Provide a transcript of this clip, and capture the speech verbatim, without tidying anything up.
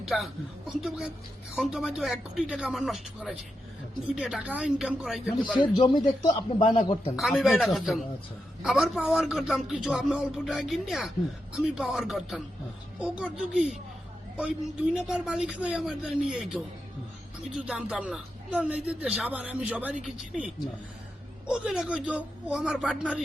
অন্তত অন্তত এক কোটি টাকা আমার নষ্ট করেছে, দুইটা টাকা ইনকাম করাই দিতে মানে সে জমি দেখতো, আপনি বায়না করতেন। আপনি আমি বায়না করতাম। আচ্ছা। আবার পাওয়ার করতাম কিছু, আমি অল্প টাকা কিনে আমি পাওয়ার করতাম। ও করতো কি, ওই দুই নাম্বার মালিক আমার নিয়ে তো আমি তো জানতাম না। ধরেন এই যে দেশ আবার আমি সবারই কি চিনি, না। ওদের কইতো ও আমার পার্টনার।